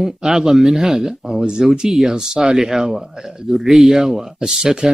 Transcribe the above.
أعظم من هذا، وهو الزوجية الصالحة والذرية والسكن.